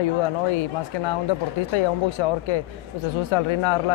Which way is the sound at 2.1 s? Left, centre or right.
Left.